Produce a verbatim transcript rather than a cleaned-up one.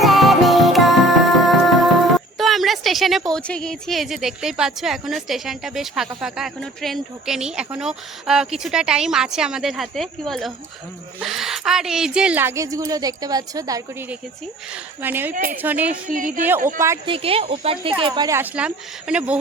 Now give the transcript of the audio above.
তো আমরা স্টেশনে পৌঁছে গিয়েছি। এই যে দেখতেই পাচ্ছ, এখনও স্টেশনটা বেশ ফাঁকা ফাঁকা, এখনও ট্রেন ঢোকেনি, এখনও কিছুটা টাইম আছে আমাদের হাতে, কি বলো? আর এই যে লাগেজগুলো দেখতে পাচ্ছ দাঁড় করিয়ে রেখেছি, মানে ওই পেছনে সিঁড়ি দিয়ে ওপার থেকে ওপার থেকে এপারে আসলাম, মানে বহু।